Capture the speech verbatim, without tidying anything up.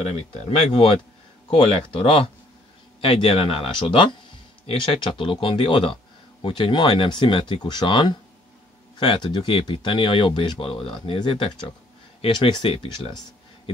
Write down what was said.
Emitter megvolt, kollektora, egy ellenállás oda, és egy csatolókondi oda. Úgyhogy majdnem szimmetrikusan fel tudjuk építeni a jobb és bal oldalt. Nézzétek csak! És még szép is lesz.